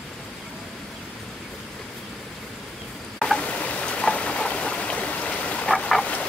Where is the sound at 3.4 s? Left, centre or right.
Left.